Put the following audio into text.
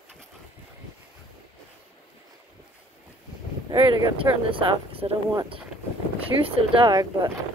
Alright, I gotta turn this off because I don't want shoes to the dog, but.